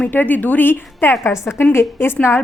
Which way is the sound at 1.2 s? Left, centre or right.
Left.